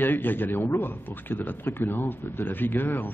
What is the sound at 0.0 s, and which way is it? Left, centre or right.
A man's voice, left.